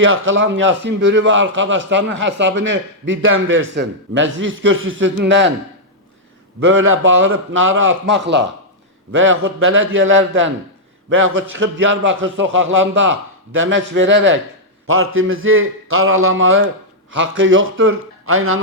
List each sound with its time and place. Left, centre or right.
0.0 s a man's voice: right
6.6 s a man's voice: right